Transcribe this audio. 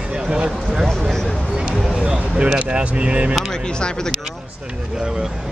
They would have to ask me your name. How many can you sign for the girl? Yeah, I will.